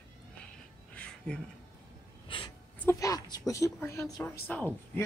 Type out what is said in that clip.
You know? It's a fact. We keep our hands to ourselves.